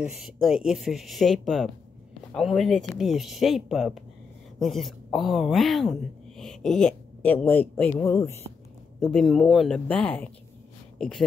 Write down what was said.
Like, it's a shape up. I wanted it to be a shape up, like just all around. And yeah, it like a little bit more in the back. Except.